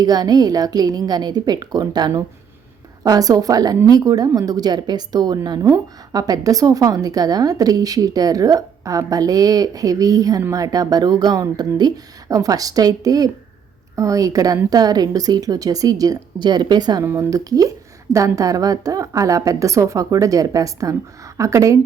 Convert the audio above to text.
గానే ఇలా క్లీనింగ్ అనేది పెట్టుకుంటాను. ఆ సోఫాలన్నీ కూడా ముందుకు జరిపేస్తూ ఉన్నాను. ఆ పెద్ద సోఫా ఉంది కదా, 3 షీటర్, ఆ భలే హెవీ అనమాట, బరువుగా ఉంటుంది. ఫస్ట్ అయితే ఇక్కడంతా 2 సీట్లు వచ్చేసి జరిపేశాను ముందుకి. దాని తర్వాత అలా పెద్ద సోఫా కూడా జరిపేస్తాను. అక్కడ.